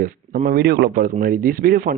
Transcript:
நம்ம வீடியோக்குள்ளே போகிறதுக்கு முன்னாடி this video.